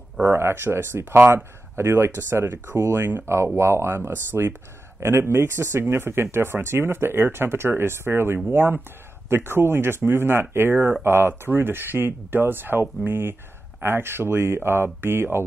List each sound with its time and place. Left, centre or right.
0.3 s speech: right
3.5 s speech: right